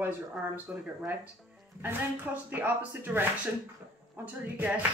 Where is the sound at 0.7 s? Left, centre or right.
Right.